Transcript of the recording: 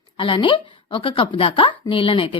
అలానే ఒక కప్పు దాకా నీళ్ళనైతే.